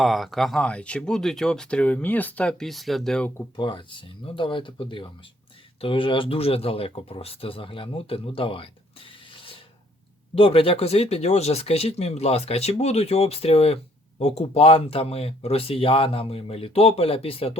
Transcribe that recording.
Так, ага, і чи будуть обстріли міста після деокупації? Ну, давайте подивимось. То вже аж дуже далеко просто заглянути. Ну, давайте. Добре, дякую за відповідь. Отже, скажіть мені, будь ласка, чи будуть обстріли окупантами, росіянами Мелітополя після того,